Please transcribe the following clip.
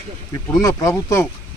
ఇప్పుడున్న ప్రభుత్వం.